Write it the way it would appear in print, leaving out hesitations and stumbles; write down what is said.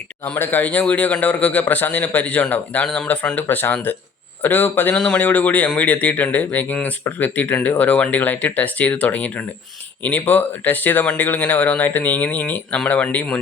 നമ്മുടെ കഴിഞ്ഞ വീഡിയോ കണ്ടവർക്കൊക്കെ പ്രശാന്തിനെ പരിചയം ഉണ്ടാവും. ഇതാണ് നമ്മുടെ ഫ്രണ്ട് പ്രശാന്ത്. ഒരു 11 മണിയോട് കൂടി MVD എത്തിയിട്ടുണ്ട്, ബ്രേക്കിംഗ് ഇൻസ്പെക്ടർ എത്തിയിട്ടുണ്ട്. ഓരോ വണ്ടികളായിട്ട് ടെസ്റ്റ് ചെയ്ത് തുടങ്ങിയിട്ടുണ്ട്. ഇനിയിപ്പോൾ ടെസ്റ്റ് ചെയ്ത വണ്ടികൾ ഇങ്ങനെ ഓരോന്നായിട്ട് നീങ്ങി നീങ്ങി നമ്മുടെ വണ്ടി.